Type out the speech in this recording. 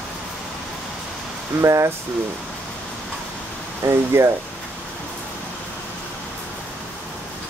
Mastery. And yet.